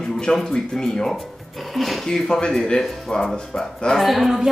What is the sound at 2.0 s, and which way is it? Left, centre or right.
Speech, centre.